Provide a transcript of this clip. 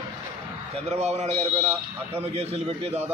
చంద్రబాబు నాయుడు గారి పైన అక్రమ కేసులు పెట్టి దాదాపు.